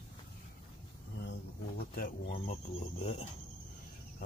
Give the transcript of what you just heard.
We'll let that warm up a little bit.